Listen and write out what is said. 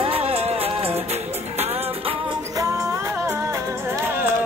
I'm on fire.